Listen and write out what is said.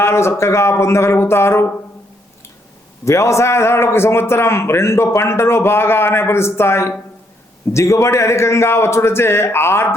చక్కగా పొందగలుగుతారు. వ్యవసాయదారులకు ఈ సంవత్సరం రెండు పంటలు బాగానే ఫలిస్తాయి. దిగుబడి అధికంగా వచ్చుటచే ఆర్థిక